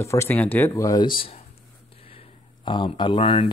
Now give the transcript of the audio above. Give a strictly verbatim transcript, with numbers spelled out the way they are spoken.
The first thing I did was um, I learned.